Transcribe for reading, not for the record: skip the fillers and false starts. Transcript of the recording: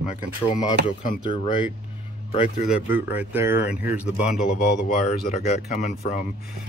My control module come through right through that boot right there, and here's the bundle of all the wires that I got coming from